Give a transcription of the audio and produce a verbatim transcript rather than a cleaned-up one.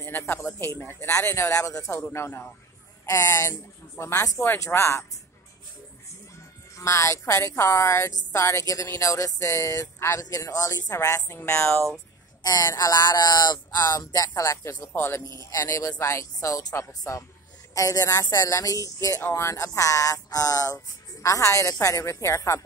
In a couple of payments. And I didn't know that was a total no-no. And when my score dropped, my credit card started giving me notices. I was getting all these harassing mails, and a lot of um, debt collectors were calling me, and it was like so troublesome. And then I said, let me get on a path of, I hired a credit repair company.